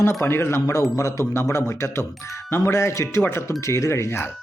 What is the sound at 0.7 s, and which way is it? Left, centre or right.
Speech, left.